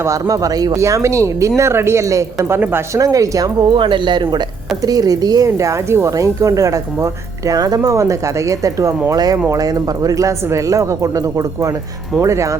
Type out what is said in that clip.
വർമ്മ പറയുക, യാമിനി ഡിന്നർ റെഡിയല്ലേ എന്ന് പറഞ്ഞ് ഭക്ഷണം കഴിക്കാൻ പോവുകയാണ് എല്ലാവരും കൂടെ. രാത്രി ഋതികയും രാജി ഉറങ്ങിക്കൊണ്ട് കിടക്കുമ്പോൾ രാധമ്മ വന്ന് കഥകെ തട്ടുക, മോളെ മോളെ എന്നും പറഞ്ഞു ഒരു ഗ്ലാസ് വെള്ളമൊക്കെ കൊണ്ടുവന്ന് കൊടുക്കുവാണ്. മോള്.